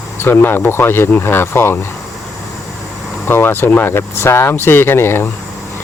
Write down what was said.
ส่วนมากบ่ค่อยเห็นหาฟองนี่ เพราะว่าส่วนมากก็3 4แค่นี้ครับ